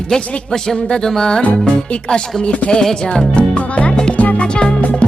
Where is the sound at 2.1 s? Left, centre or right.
Left.